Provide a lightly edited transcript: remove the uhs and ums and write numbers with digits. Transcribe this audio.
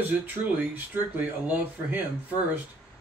Is it truly, strictly a love for Him first?